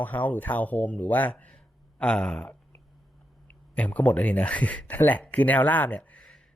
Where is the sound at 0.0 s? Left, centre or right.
Left.